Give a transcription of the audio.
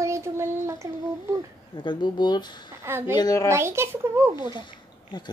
Boleh cuma makan bubur. Makan bubur. Iya, Nora. Bayi kan suka bubur. Ya.